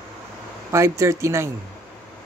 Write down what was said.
5:39.